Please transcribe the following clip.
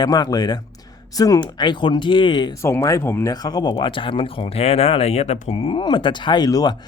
มากเลยนะ ซึ่งไอคนที่ส่งมาให้ผมเนี่ยเขาก็บอกว่าอาจารย์มันของแท้นะอะไรเงี้ยแต่ผมมันจะใช่หรือวะ